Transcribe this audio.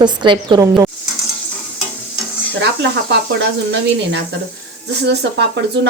Subscribe करून घ्या. तर आपला हा पापड अजून नवीन आहे ना, तर जसं जसं पापड जुना.